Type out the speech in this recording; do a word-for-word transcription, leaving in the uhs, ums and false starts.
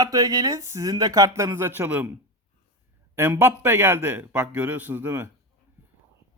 Haftaya gelin, sizin de kartlarınızı açalım. Mbappe geldi. Bak görüyorsunuz değil mi?